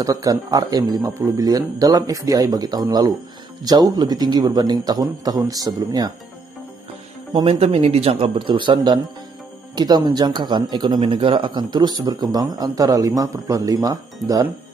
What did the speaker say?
Mencatatkan RM50 bilion dalam FDI bagi tahun lalu, jauh lebih tinggi berbanding tahun-tahun sebelumnya. Momentum ini dijangka berterusan dan kita menjangkakan ekonomi negara akan terus berkembang antara 5.5 dan